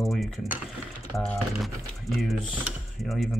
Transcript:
You can use, you know, even